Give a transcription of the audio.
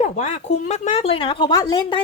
แบบว่าคุ้มมากๆเลยนะ เพราะว่าเล่นได้